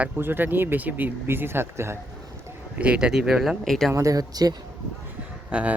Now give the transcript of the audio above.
আর পুজোটা নিয়ে বেশি বিজি থাকতে হয়। যে এটা দিয়ে বেরোলাম, এইটা আমাদের হচ্ছে।